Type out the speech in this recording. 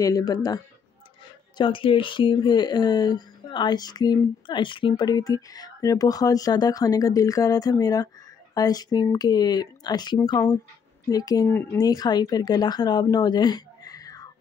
ले ले बंदा। चॉकलेट थी, फिर आइसक्रीम पड़ी हुई थी। मेरा बहुत ज़्यादा खाने का दिल कर रहा था मेरा आइसक्रीम के आइसक्रीम खाऊं, लेकिन नहीं खाई, फिर गला ख़राब ना हो जाए।